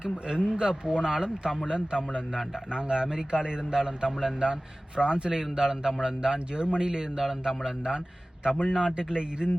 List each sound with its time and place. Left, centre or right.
0.0 s a man's voice: right
4.9 s a man's voice: right